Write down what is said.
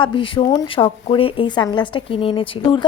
ভীষণ শখ করে এই সানগ্লাসটা কিনে এনেছিল। দুর্গা।